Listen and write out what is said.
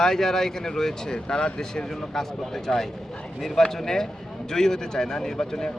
যারা এখানে রয়েছে তারা দেশের জন্য কাজ করতে চায়, নির্বাচনে জয়ী হতে চায় না, নির্বাচনে।